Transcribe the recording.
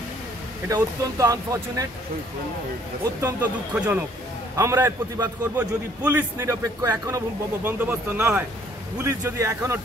এটা অত্যন্ত আনফর্চুনেট, অত্যন্ত দুঃখজনক। আমরা এর প্রতিবাদ করব। যদি পুলিশ নিরপেক্ষ এখনো বন্দোবস্ত না হয়, পুলিশ যদি এখনো।